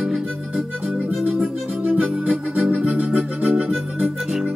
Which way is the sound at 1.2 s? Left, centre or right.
Centre.